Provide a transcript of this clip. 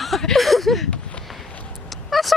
That's